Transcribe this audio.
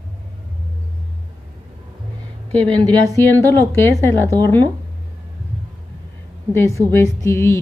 Que vendría siendo lo que es el adorno de su vestidito.